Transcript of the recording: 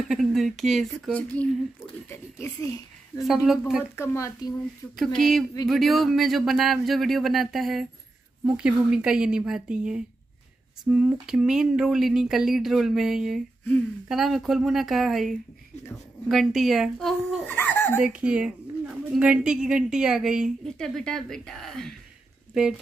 देखिए इसको। चुकी हूँ पूरी तरीके से। सब लोग बहुत कम आती हूँ क्योंकि वीडियो में जो वीडियो बनाता है मुख्य भूमिका ये निभाती हैं, मुख्य मेन रोल इन्हीं का लीड रोल में है ये। का नाम है खोलमुना का है घंटी है। देखिए घंटी की घंटी आ गई। बेटा बेटा बेटा बेटा।